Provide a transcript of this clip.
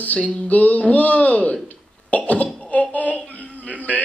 Single word. Oh.